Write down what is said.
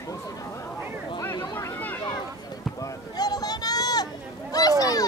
Good, Alana!